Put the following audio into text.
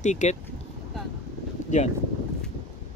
Ticket? Diyan.